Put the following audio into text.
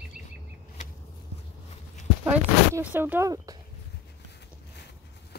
Why is the video so dark?